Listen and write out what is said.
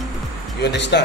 You understand?